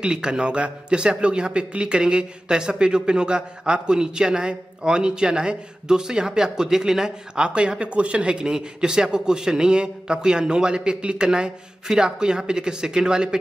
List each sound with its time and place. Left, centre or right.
0.0 s speech: right